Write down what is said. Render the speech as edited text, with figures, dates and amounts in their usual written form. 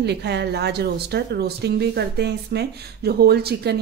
लिखा है large roster, roasting भी करते हैं इसमें। जो होल चिकन।